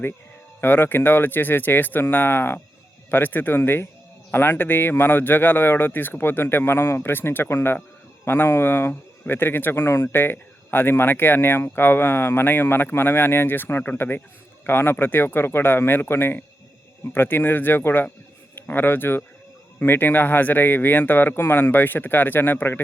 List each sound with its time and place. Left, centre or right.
0.6 s speech: left